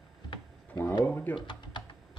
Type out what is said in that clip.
.org.